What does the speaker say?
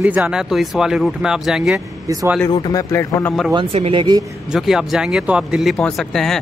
दिल्ली जाना है तो इस वाले रूट में आप जाएंगे, इस वाले रूट में प्लेटफॉर्म नंबर 1 से मिलेगी, जो कि आप जाएंगे तो आप दिल्ली पहुंच सकते हैं।